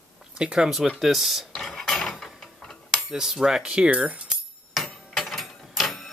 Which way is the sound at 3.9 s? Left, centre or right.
Right.